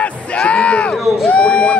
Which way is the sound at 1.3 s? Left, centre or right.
Centre.